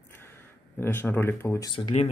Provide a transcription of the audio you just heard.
Конечно, ролик получится длинный.